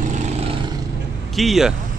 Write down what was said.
Kia.